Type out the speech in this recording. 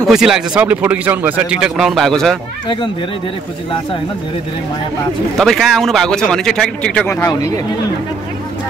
खुसी लाग्छ, सबले फोटो खिचाउनु भएको छ, टिकटक बनाउनु भएको छ। एकदम धेरै धेरै खुसी लाग्छ हैन, धेरै धेरै माया पाएको छु। तपाईँ कहाँ आउनु भएको छ भने चाहिँ ठ्याक्कै टिकटकमा थाहा हुने कि।